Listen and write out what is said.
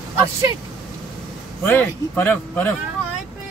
Oh shit. ओए परब परब।